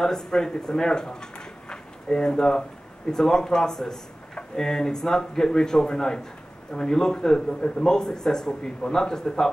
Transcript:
Not a sprint, it's a marathon. And it's a long process, and it's not get rich overnight. And when you look at the most successful people, not just the top